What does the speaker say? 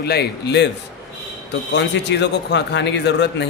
Live. तो कौन सी चीज़ों को खाने की ज़रूरत नहीं।